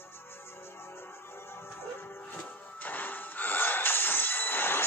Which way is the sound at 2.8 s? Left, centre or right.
Left.